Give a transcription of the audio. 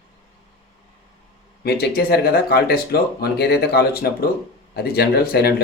మీరు చెక్ చేశారు కదా కాల్ టెస్ట్లో మనకి ఏదైతే కాల్ వచ్చినప్పుడు అది జనరల్ సైలెంట్లో.